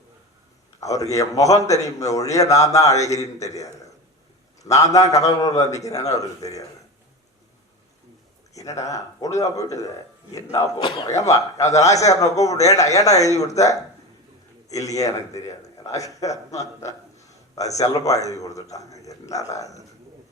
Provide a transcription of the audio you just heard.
அவருக்கு என் முகம் தெரியுமே ஒழிய நான் தான் அழகிரின்னு தெரியாது, நான் தான் கடலூரில் நிற்கிறேன்னு அவருக்கு தெரியாது. என்னடா பொழுதா போயிட்டுது, என்ன போட்டோம், ஏம்பா அந்த ராஜசேகரனை கூப்பிட்டு ஏடா ஏடா எழுதி கொடுத்த? இல்லையே எனக்கு தெரியாது. ராஜசேகரன் அது செல்லப்பா எழுதி கொடுத்துட்டாங்க. என்னடா இது?